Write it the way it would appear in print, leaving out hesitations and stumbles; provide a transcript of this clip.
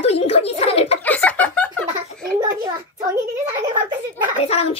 또 임건희 사랑을 받고 싶다. 나 임건희와 정일인의 사랑을 받고 싶다. 내 사랑은.